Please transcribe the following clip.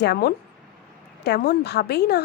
যেমন তেমনভাবেই না।